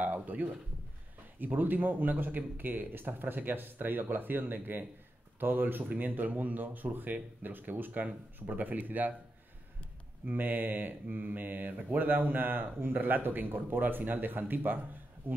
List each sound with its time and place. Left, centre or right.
0.0 s a man's voice: right
10.2 s speech: right